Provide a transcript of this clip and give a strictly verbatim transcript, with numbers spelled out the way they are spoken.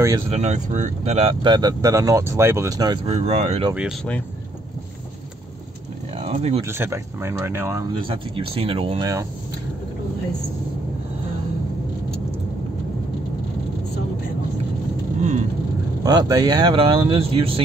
Areas that are no through that are that are, that are not labelled as no through road, obviously. Yeah, I think we'll just head back to the main road now, Islanders. I think you've seen it all now. Look at all those um, solar panels. Hmm. Well, there you have it, Islanders. You've seen.